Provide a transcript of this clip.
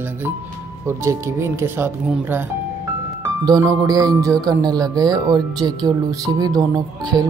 लग गई और जैकी भी इनके साथ घूम रहा है। दोनों गुड़िया एंजॉय करने लगे और जैकी और लूसी भी दोनों खेल।